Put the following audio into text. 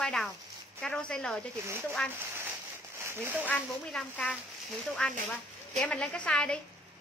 Quay đầu. Caro CL cho chị Nguyễn Tú Anh. Nguyễn Tú Anh 45k. Nguyễn Tú Anh này ba. Chị em mình lên cái size đi.